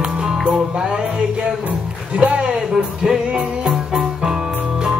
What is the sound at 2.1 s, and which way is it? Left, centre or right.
Speech, right.